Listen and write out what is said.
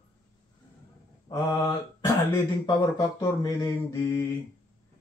Leading power factor meaning the